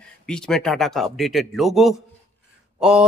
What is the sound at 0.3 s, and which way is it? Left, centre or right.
Speech, centre.